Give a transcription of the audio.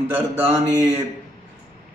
دردانی۔